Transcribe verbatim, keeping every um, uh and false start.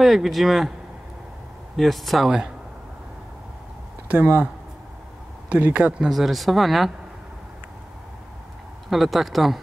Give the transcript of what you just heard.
Jak widzimy, jest cały. Tutaj ma delikatne zarysowania, ale tak to.